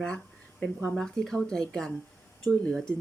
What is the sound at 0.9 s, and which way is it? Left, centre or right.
Speech, centre.